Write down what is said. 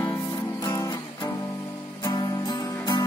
(no speech)